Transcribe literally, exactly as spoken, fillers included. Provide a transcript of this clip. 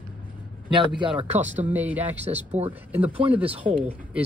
Now that we got our custom-made access port, and the point of this hole is